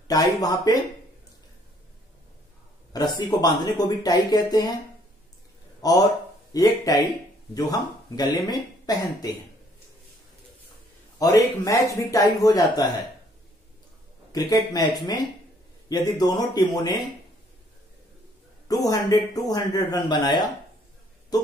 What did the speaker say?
Tie वहां पे रस्सी को बांधने को भी टाई कहते हैं, और एक टाई जो हम गले में पहनते हैं। और एक मैच भी टाई हो जाता है। क्रिकेट मैच में यदि दोनों टीमों ने 200-200 रन बनाया तो।